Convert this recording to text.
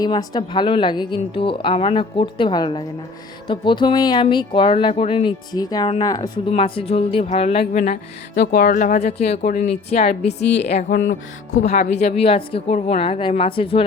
এই মাছটা ভালো লাগে, কিন্তু আমার না করতে ভালো লাগে না। তো প্রথমেই আমি করলা করে নিচ্ছি, কেননা শুধু মাছের ঝোল দিয়ে ভালো লাগবে না, তো করলা ভাজা খেয়ে করে নিচ্ছি। আর বেশি এখন খুব হাবিজাবিও আজকে করব না, তাই মাছের ঝোল।